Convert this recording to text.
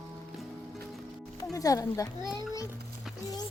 아이고, 잘한다.